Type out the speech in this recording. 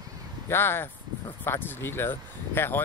Jeg er faktisk ligeglad. Herr.